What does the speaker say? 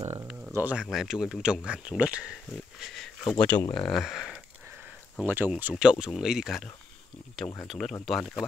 Rõ ràng là em Trung trồng hẳn xuống đất, không có trồng xuống chậu xuống ấy gì cả đâu, trồng hẳn xuống đất hoàn toàn các bạn.